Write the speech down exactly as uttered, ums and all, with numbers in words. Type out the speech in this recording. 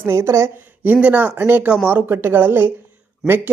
ಸ್ನೇಹಿತರೆ, ಇಂದಿನ ಅನೇಕ ಮಾರುಕಟ್ಟೆಗಳಲ್ಲಿ ಮೆಕ್ಕೆ.